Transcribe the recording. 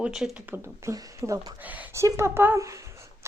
Получити по дупі. Добре. Всім па-па.